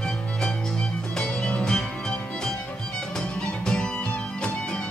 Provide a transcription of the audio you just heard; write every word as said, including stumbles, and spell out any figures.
(no speech)